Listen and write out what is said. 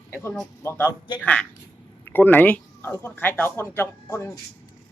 ไอ้คนบอกเต๋า75 คนไหน เอาไอ้คนขายเต๋าคนจองคน